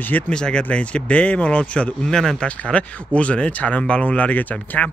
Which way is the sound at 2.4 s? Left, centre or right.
Left.